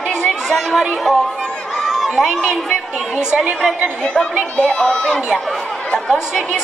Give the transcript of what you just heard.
26 January of 1950, we celebrated Republic Day of India. The Constitution.